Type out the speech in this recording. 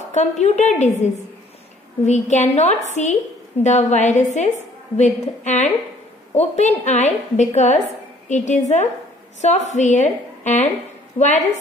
Computer disease. We cannot see the viruses with an open eye because it is a software and virus.